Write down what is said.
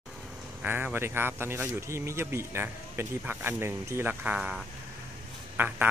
สวัสดีครับ ตอนนี้เราอยู่ที่มิยาบินะ เป็นที่พักอันหนึ่งที่ราคา ตาม